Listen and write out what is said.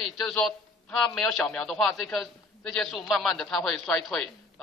就是说它没有小苗的话，这些树慢慢的它会衰退。